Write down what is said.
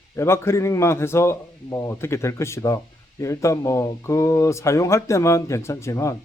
에바클리닝만 해서 뭐 어떻게 될 것이다. 예, 일단 뭐 그 사용할 때만 괜찮지만.